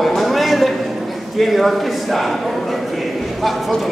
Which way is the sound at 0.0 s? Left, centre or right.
Centre.